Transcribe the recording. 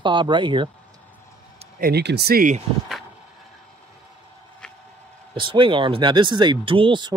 Fob right here, and you can see the swing arms. Now this is a dual swing.